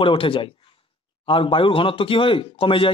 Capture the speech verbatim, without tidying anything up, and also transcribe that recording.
উঠে যায়, আর বায়ুর ঘনত্ব কী হয়? কমে যায়।